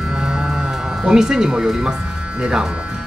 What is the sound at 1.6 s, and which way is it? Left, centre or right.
Speech, centre.